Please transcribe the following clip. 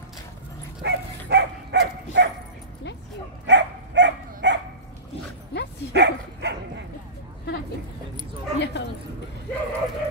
Bless you. Bless you. Hi. Yeah.